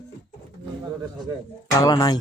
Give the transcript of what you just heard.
পাগলা নাই।